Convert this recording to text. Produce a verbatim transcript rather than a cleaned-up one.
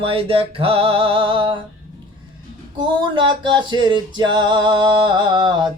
দেখা, কোন আকাশের চাঁদ।